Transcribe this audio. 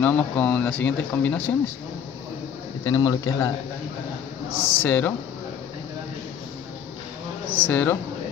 Continuamos con las siguientes combinaciones. Aquí tenemos lo que es la 0, 0.